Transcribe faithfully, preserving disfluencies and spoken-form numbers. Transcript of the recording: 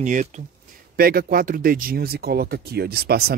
Bonito. Pega quatro dedinhos e coloca aqui, ó, de espaçamento.